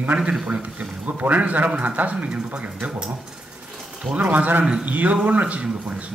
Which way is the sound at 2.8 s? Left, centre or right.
Right.